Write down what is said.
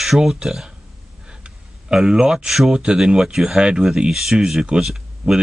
Shorter, a lot shorter than what you had with the Isuzu, because with